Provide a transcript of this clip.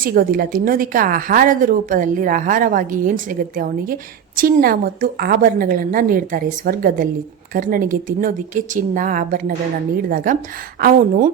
ಸಿಗೋದಿಲ್ಲ. ತಿನ್ನೋದಕ್ಕೆ ಆಹಾರದ ರೂಪದಲ್ಲಿ ಆಹಾರವಾಗಿ ಏನು ಸಿಗುತ್ತೆ ಅವನಿಗೆ? ಚಿನ್ನ ಮತ್ತು ಆಭರಣಗಳನ್ನು ನೀಡ್ತಾರೆ ಸ್ವರ್ಗದಲ್ಲಿ. ಕರ್ಣನಿಗೆ ತಿನ್ನೋದಕ್ಕೆ ಚಿನ್ನ ಆಭರಣಗಳನ್ನ ನೀಡಿದಾಗ ಅವನು.